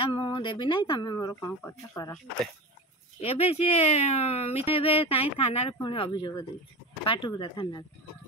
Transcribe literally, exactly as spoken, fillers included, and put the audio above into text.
ମୁଁ ଦେବି ନାହିଁ, ତମେ ମୋର କ'ଣ କରୁଛ କର। ଏବେ ସିଏ ଏବେ କାହିଁ ଥାନାରେ ପୁଣି ଅଭିଯୋଗ ଦେଇଛି, ପାଟକୁରା ଥାନାରେ।